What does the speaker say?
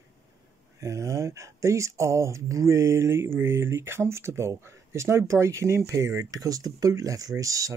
You know, these are really, really comfortable. There's no breaking in period because the boot leather is so